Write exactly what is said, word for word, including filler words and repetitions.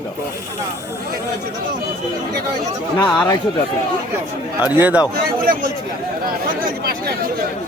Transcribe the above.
না, আড়াইশো টাকা। আর ইয়ে দাও।